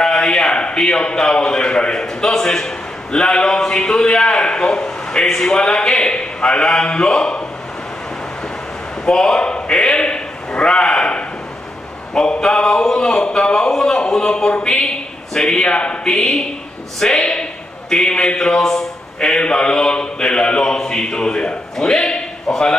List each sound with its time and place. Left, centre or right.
0.0 s a man's voice: centre
9.0 s a man's voice: centre
13.5 s a sound: centre
14.9 s speech: centre
16.1 s a man's voice: centre
17.2 s a sound: centre
18.0 s a man's voice: centre